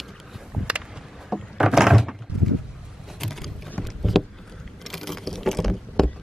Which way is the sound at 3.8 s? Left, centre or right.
Centre.